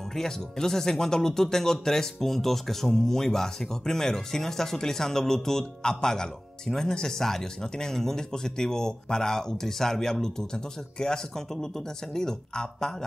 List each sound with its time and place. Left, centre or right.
0.1 s speech: centre